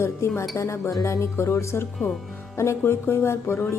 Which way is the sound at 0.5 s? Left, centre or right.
Left.